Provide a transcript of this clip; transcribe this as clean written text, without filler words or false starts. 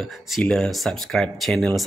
Sila subscribe channel.